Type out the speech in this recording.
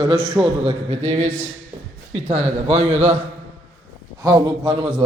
Şöyle şu odadaki peteğimiz. Bir tane de banyoda havlu panımız var.